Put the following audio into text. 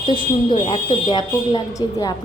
এত সুন্দর, এত ব্যাপক লাগছে যে।